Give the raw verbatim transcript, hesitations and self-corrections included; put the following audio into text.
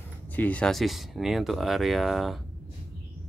Sisi sasis ini untuk area.